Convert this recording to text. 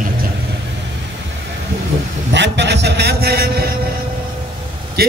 चाहता हूं। भाजपा का सरकार था यहाँ पर।